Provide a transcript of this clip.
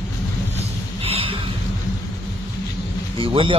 Y huele a